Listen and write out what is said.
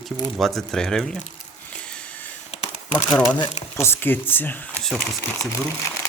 Був 23 гривні. Макарони по скидці. Все по скидці беру.